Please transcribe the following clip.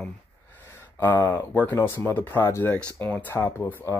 Working on some other projects on top of